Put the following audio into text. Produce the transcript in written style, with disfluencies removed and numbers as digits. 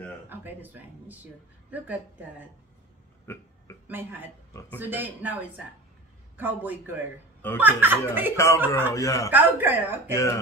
Yeah. Okay, that's why I miss you. Look at that. My hat. So now it's a cowboy girl. Okay, yeah. Cowgirl, yeah. Cowgirl, okay. Yeah.